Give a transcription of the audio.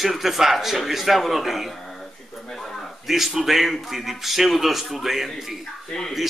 Certe facce che stavano lì, di studenti, di pseudo studenti, di